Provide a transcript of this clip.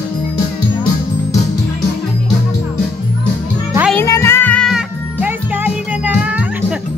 Kain na na! Guys, kain na na!